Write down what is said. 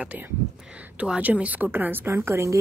आते हैं। तो आज हम इसको ट्रांसप्लांट करेंगे।